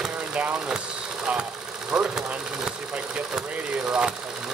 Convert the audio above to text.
Tearing down this vertical engine to see if I can get the radiator off so I can